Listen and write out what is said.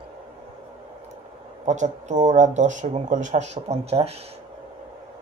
75 আর 10 গুণ করলে 750।